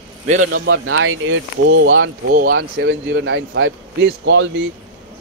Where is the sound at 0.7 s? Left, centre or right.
Right.